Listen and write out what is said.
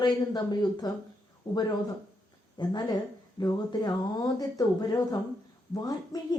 യുക്രൈനും തമ്മിൽ യുദ്ധം, ഉപരോധം. എന്നാൽ ലോകത്തിലെ ആദ്യത്തെ ഉപരോധം വാൽമീകി.